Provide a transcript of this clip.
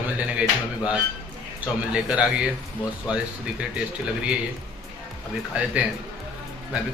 Chowmein लेने गई थी मम्मी बाहर, चाउमीन लेकर आ गई है। बहुत स्वादिष्ट दिख रही है, टेस्टी लग रही है ये। अभी खा लेते हैं। मैं भी।